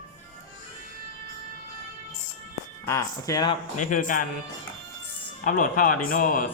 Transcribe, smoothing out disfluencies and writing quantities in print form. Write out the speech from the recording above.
โอเคนะครับ นี่คือการ อัปโหลดเข้า Arduino.